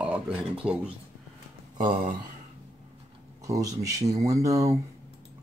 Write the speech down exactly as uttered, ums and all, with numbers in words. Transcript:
I'll go ahead and close, uh, close the machine window.